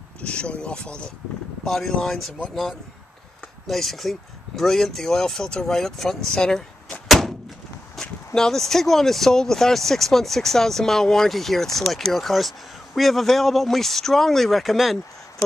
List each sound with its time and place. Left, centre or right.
0.2 s speech: left
1.6 s speech: centre
3.6 s speech: centre
7.1 s door: centre
8.4 s speech: centre